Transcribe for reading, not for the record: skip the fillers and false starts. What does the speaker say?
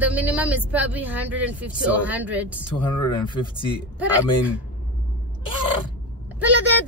The minimum is probably 150 or 100. 250. But I mean, but they're